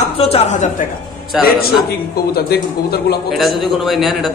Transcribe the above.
মাত্র 4000 টাকা। Red shocking কবুতর, দেখুন কবুতরগুলো। এটা যদি কোনো ভাই নেন, এটা।